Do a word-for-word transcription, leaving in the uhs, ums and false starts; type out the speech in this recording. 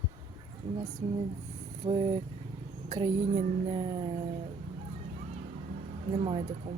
У нас в країні не немає такого.